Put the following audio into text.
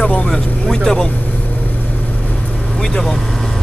Bom mesmo, muito bom. Muito bom.